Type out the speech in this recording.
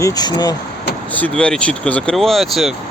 Нічно. Всі двері чітко закриваються.